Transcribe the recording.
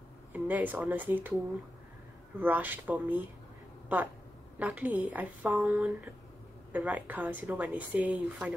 And that is honestly too rushed for me. But luckily, I found the right cast. You know, when they say you find the